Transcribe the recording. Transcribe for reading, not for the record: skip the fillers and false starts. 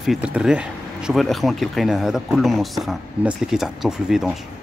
فلتر الريح. شوفوا الاخوان كي لقينا هذا كله موسخان، الناس اللي كيتعطلوا في ال vidange.